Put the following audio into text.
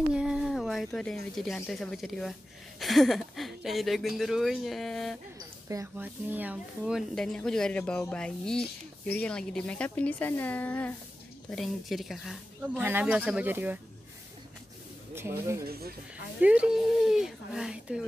Wah, itu ada yang jadi hantu sahabat jadi wah. Dan ada genderuwonya. Banyak banget nih, ya ampun. Dan ini aku juga ada bawa bayi Yuri yang lagi di make upin di sana. Tuh ada yang jadi kakak Hanabil sahabat jadi wah. Oke. Yuri. Wah, itu.